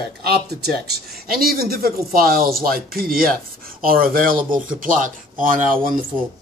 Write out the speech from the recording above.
Optitex, and even difficult files like PDF are available to plot on our wonderful